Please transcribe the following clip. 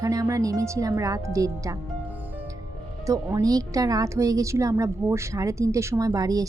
এখানে আমরা নেমেছিলাম রাত 1:30। তো অনেকটা রাত হয়ে গেছিলো, আমরা ভোর 3:30-র সময় বাড়ি।